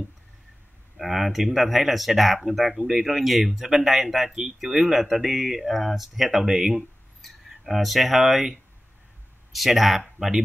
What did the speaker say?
Thì chúng ta thấy là xe đạp người ta cũng đi rất là nhiều. Thế bên đây người ta chỉ chủ yếu là ta đi xe tàu điện, xe hơi, xe đạp và đi.